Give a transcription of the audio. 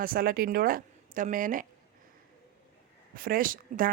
મસાલા ટીંડોળા તમે એને ફ્રેશ ધાણા.